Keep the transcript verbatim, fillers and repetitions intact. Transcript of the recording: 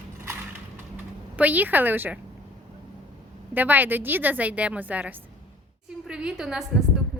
Поїхали вже. Давай до діда зайдемо зараз. Всім привіт! У нас наступний.